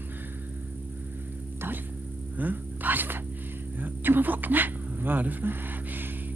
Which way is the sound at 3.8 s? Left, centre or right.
Right.